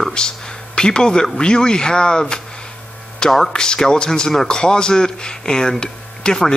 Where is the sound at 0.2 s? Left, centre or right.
Centre.